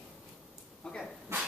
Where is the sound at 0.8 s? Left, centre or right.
Centre.